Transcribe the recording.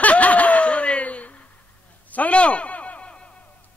सजनो।